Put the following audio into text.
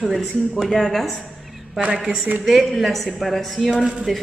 Del Cinco Llagas para que se dé la separación.